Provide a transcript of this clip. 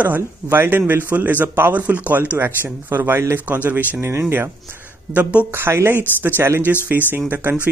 Overall, Wild and Wilful is a powerful call to action for wildlife conservation in India. The book highlights the challenges facing the country.